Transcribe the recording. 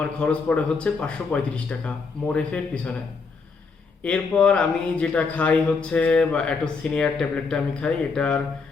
খরচ পড়ে হচ্ছে 535 টাকা মোরেফের পিছনে। এরপর আমি যেটা খাই হচ্ছে বা অ্যাটোসিনিয়ার ট্যাবলেটটা আমি খাই, এটার